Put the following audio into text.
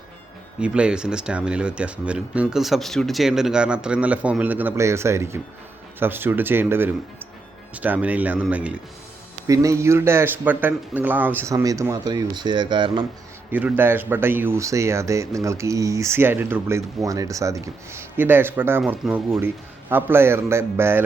ഈ പ്ലെയേഴ്സിന്റെ സ്റ്റാമിനയിൽ വ്യത്യാസം വരും. നിങ്ങൾക്ക് സബ്സ്റ്റിറ്റ്യൂട്ട് ചെയ്യേണ്ടി വരും, കാരണം അത്രയും നല്ല ഫോമിൽ നിൽക്കുന്ന പ്ലെയേഴ്സ് ആയിരിക്കും. സബ്സ്റ്റിറ്റ്യൂട്ട് ചെയ്യേണ്ടി വരും സ്റ്റാമിന ഇല്ലയെന്നുണ്ടെങ്കിൽ. പിന്നെ ഈ ഒരു ഡാഷ് ബട്ടൺ നിങ്ങൾ ആവശ്യ സമയത്ത് മാത്രം യൂസ് ചെയ്യുക. കാരണം ഈ ഒരു dash button use ചെയ്യാതെ നിങ്ങൾക്ക് ഈസി ആയിട്ട് ഡ്രിബിൾ ചെയ്ത് പോകാനായിട്ട് സാധിക്കും. ഈ ഡാഷ് ബട്ടൺ അമർത്തുന്നതോട് കൂടി ആ പ്ലെയറിന്റെ ബാലൻസ്.